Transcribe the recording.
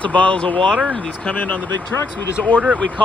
Some bottles of water. These come in on the big trucks. We just order it. We call.